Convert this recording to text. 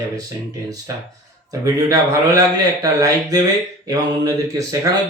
যাবে সেন্টেন্সটা। তো ভিডিওটা ভালো লাগলে একটা লাইক দেবে এবং অন্যদেরকে শেখানোর।